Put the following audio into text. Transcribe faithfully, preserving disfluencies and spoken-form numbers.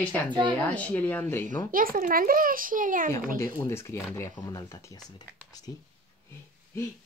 Ești Andreea și el e Andrei, nu? Eu sunt Andreea și el e Andrei. Ia, unde, unde scrie Andreea pe mâna lui tati? Ia să vedem. Știi?